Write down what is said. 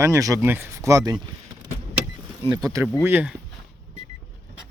Жодних вкладень не потребує.